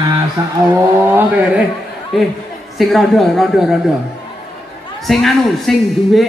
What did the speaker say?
Masya Allah, sing rondo, rondo, rondo. Sing anu, sing duwe.